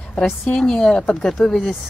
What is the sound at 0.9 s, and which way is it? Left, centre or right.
Speech, left.